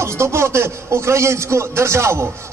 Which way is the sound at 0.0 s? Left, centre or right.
Right.